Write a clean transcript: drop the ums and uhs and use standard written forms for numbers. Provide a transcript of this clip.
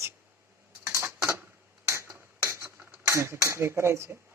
असे तुकडे करायचे.